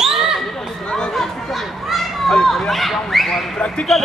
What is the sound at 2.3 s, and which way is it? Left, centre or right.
Speech, centre.